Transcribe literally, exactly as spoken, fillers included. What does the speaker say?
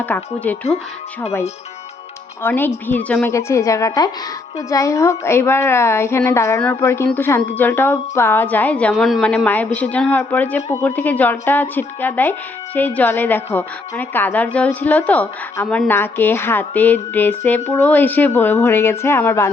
কাকু জেঠু সবাই। অনেক ভিড় জমে গেছে এই জায়গাটায়। তো যাই হোক, এইবার এখানে দাঁড়ানোর পর কিন্তু শান্তির জলটাও পাওয়া যায়। যেমন মানে মায়ের বিসর্জন হওয়ার পরে যে পুকুর থেকে জলটা ছিটকা দেয়, সেই জলে দেখো মানে কাদার জল ছিল তো, আমার নাকে, হাতে, ড্রেসে পুরো এসে ভরে গেছে। আমার।